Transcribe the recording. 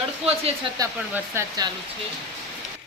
તડકો છે છતાં પણ વરસાદ ચાલુ છે.